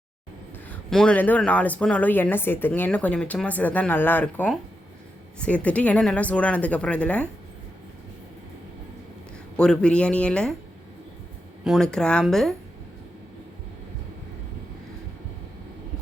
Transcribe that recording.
3லேருந்து ஒரு 4 ஸ்பூன் அளவு எண்ணெய் சேர்த்துங்க. எண்ணெய் கொஞ்சம் மிச்சமாக சேர்த்தா தான் நல்லாயிருக்கும். சேர்த்துட்டு எண்ணெய் நல்லா சூடானதுக்கப்புறம் இதில் ஒரு பிரியாணி இலை, 3 கிராம்பு,